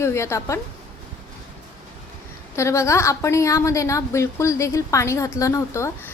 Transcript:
घेऊयात आपण. तर बघा, आपण यामध्ये ना बिलकुल देखील पाणी घातलं नव्हतं.